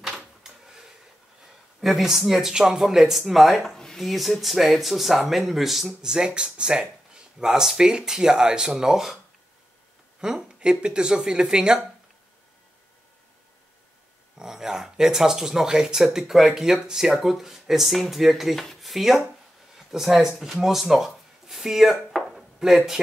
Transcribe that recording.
Wir wissen jetzt schon vom letzten Mal, diese zwei zusammen müssen 6 sein. Was fehlt hier also noch? Heb bitte so viele Finger. Ja, jetzt hast du es noch rechtzeitig korrigiert. Sehr gut. Es sind wirklich 4. Das heißt, ich muss noch 4 Plättchen.